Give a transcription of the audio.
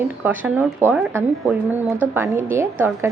কষানোর পর আমি পরিমাণ মতো পানি দিয়ে তরকারি।